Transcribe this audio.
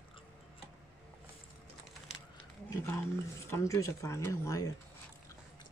你咁咁鍾意食飯嘅，同我一樣。